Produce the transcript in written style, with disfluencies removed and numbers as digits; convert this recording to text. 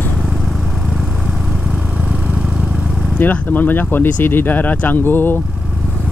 Inilah teman-teman kondisi di daerah Canggu.